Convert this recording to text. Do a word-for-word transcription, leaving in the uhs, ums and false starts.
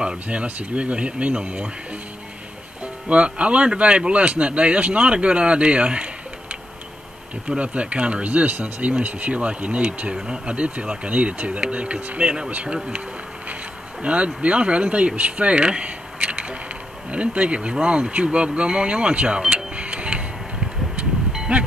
Out of his hand. I said, you ain't gonna hit me no more. Well, I learned a valuable lesson that day. That's not a good idea to put up that kind of resistance, even if you feel like you need to. And I, I did feel like I needed to that day 'cause, man, that was hurting. Now, to be honest with you, I didn't think it was fair. I didn't think it was wrong to chew bubble gum on your lunch hour. That